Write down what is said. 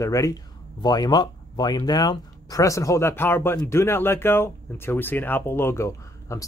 Ready? Volume up, volume down. Press and hold that power button. Do not let go until we see an Apple logo. I'm